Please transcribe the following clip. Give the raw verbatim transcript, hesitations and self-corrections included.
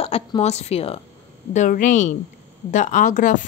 Atmosphere, the rain, the Agra.